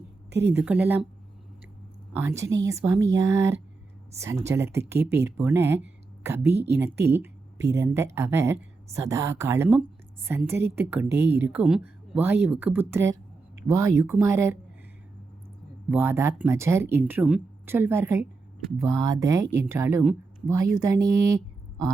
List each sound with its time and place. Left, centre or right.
0.3 s a woman's voice: right
0.5 s speech: centre
2.1 s speech: centre
6.5 s speech: right
6.7 s speech: centre
15.9 s speech: centre